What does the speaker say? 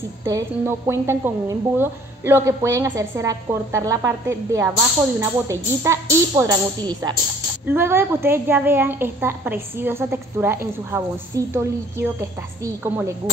Si ustedes no cuentan con un embudo, lo que pueden hacer será cortar la parte de abajo de una botellita y podrán utilizarla. Luego de que ustedes ya vean esta preciosa textura en su jaboncito líquido que está así como les gusta.